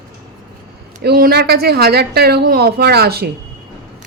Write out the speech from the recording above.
এবং ওনার কাছে হাজারটা এরকম অফার আসে।